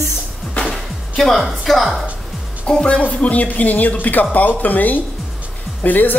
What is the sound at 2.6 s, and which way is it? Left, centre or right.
Speech, centre.